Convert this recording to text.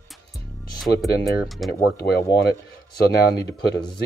Slip it in there and it worked the way I want it. So now I need to put a Z.